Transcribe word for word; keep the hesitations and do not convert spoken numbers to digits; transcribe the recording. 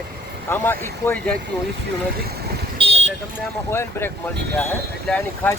આમાં એ કોઈ જાતનું ઇસ્યુ નથી. એટલે તમને આમાં ઓઇલ બ્રેક મળી ગયા છે, એટલે આની ખાસ.